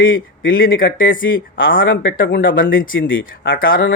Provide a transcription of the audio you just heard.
పిల్లిని కట్టేసి ఆహారం పెట్టకుండా బంధించింది. ఆ కారణంగా.